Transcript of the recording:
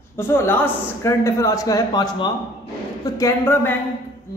दोस्तों last current affair आज का है पांचवा। तो केनरा बैंक